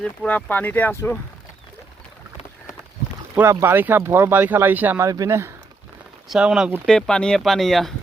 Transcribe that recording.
আজি পূৰা পানীতে আছোঁ। পূৰা বাৰিষা, ভৰ বাৰিষা লাগিছে আমাৰ ইপিনে। চাওক না, গোটেই পানীয়ে পানী ইয়াত।